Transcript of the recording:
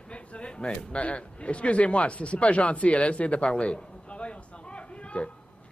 Mais excusez-moi, c'est pas gentil, elle essaie de parler. On travaille ensemble. OK.